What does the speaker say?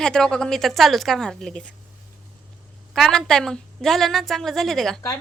नाही तर का मी तर चालूच करणार लगेच. काय म्हणताय मग, झालं ना चांगलं झालं ते का? काय?